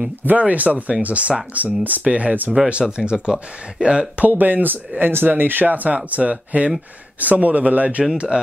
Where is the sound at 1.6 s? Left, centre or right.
Right.